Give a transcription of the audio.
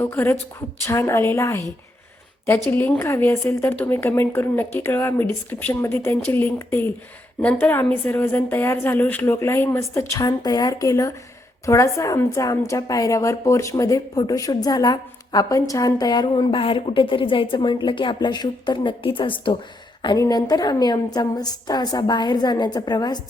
तो खरंच खूप छान आलेला आहे. त्याची लिंक हवी असेल तर तुम्ही कमेंट करून नक्की कळवा, मी डिस्क्रिप्शनमध्ये त्यांची लिंक देईल. नंतर आम्ही सर्वजण तयार झालो. श्लोकलाही मस्त छान तयार केलं. थोडासा आमचा आमच्या पायऱ्यावर पोर्चमध्ये फोटोशूट झाला. आपण छान तयार होऊन बाहेर कुठेतरी जायचं म्हटलं की आपला शूट तर नक्कीच असतो. आणि नंतर आम्ही आमचा मस्त असा बाहेर जाण्याचा प्रवास.